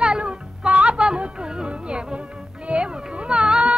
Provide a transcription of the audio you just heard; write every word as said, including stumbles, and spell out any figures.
పాపము పుణ్యము లేవు సుమా.